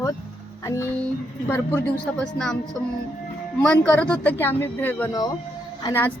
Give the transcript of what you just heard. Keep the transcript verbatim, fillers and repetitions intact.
आहोत आणि भरपूर दिवसापासून आमचं म- मन करत होतं की आम्ही भेळ बनवावं आणि आज.